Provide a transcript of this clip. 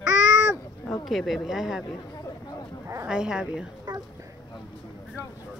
Okay, baby, I have you. I have you.